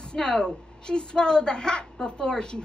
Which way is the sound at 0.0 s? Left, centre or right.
Left.